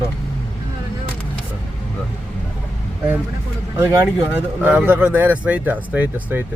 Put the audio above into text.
അത് കാണിക്കുമോ? അതൊക്കെ നേരെ സ്ട്രൈറ്റാ, സ്ട്രൈറ്റ്.